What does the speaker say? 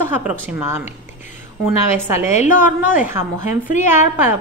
Aproximadamente. Una vez sale del horno, dejamos enfriar para